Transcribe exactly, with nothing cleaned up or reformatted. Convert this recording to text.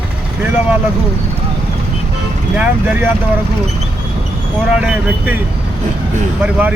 పేదవాళ్లకు న్యాయం జరిగేంత వరకు పోరాడే వ్యక్తి. మరి వారి.